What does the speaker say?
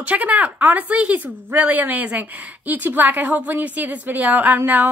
Check him out. Honestly, he's really amazing. ETBlack, I hope when you see this video, I know